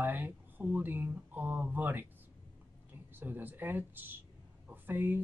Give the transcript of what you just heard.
By holding a vertex. Okay, so there's edge, a face,